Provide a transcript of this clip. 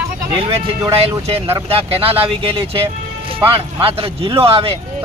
રેલવેથી જોડાયેલું છે, નર્મદા કેનાલ આવી ગયેલી છે, પણ માત્ર જિલ્લો આવે.